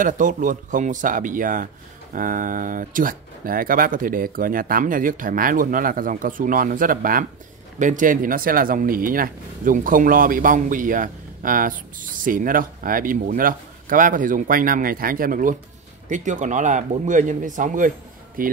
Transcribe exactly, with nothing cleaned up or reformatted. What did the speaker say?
Rất là tốt luôn, không sợ bị à, à, trượt. Đấy, các bác có thể để cửa nhà tắm, nhà giếc thoải mái luôn. Nó là cái dòng cao su non, nó rất là bám. Bên trên thì nó sẽ là dòng nỉ như này, dùng không lo bị bong, bị à, à, xỉn ra đâu. Đấy, bị mủn ra đâu. Các bác có thể dùng quanh năm ngày tháng cho em được luôn. Kích thước của nó là bốn mươi nhân với sáu mươi. Thì